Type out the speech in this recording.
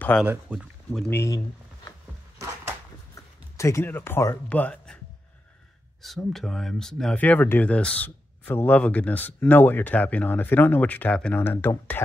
Pilot would mean taking it apart, but sometimes, now if you ever do this, for the love of goodness, know what you're tapping on. If you don't know what you're tapping on, and don't tap.